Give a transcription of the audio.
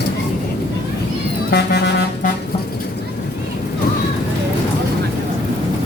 (no speech)